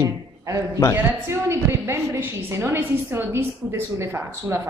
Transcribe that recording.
Allora, dichiarazioni ben precise, non esistono dispute sulla